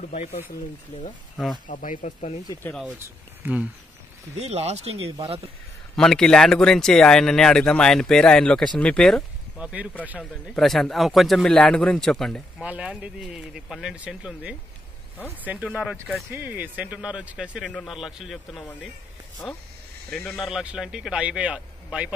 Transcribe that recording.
Bypass నుంచి లేదా ఆ బైపాస్ పై నుంచి ఇట్లే రావచ్చు. ఇది లాస్టింగ్ ఇది భరత్. మనకి ల్యాండ్ గురించి ఆయననే అడుగుదాం. ఆయన పేరు, ఆయన లొకేషన్. మీ పేరు? మా పేరు ప్రశాంత్ అండి. ప్రశాంత్, కొంచెం మీ ల్యాండ్ గురించి చెప్పండి. మా ల్యాండ్ ఇది 12 సెంట్లు ఉంది. సెంటున్నర వచ్చి కాసి 2.5 లక్షలు చెప్తున్నామండి. 2.5 లక్షలు అంటే ఇక్కడ హైవే బైపాస్.